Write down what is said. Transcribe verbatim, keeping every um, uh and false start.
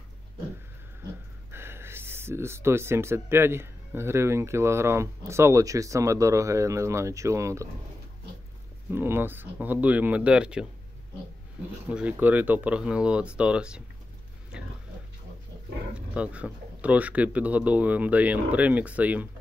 сто сімдесят п'ять гривень кілограм. Сало щось саме дороге, я не знаю, чого воно так. Ну, у нас годуємо ми дертю. Вже і корито прогнило від старості. Так що трошки підгодовуємо, даємо премікса їм.